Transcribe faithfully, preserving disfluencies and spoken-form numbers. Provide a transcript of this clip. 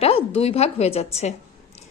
দুই ভাগ হয়ে যাচ্ছে।